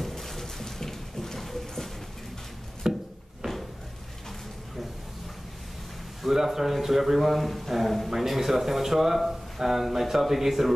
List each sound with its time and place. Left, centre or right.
0.0 s a sound: centre
2.8 s wood: right
6.2 s a man's voice: centre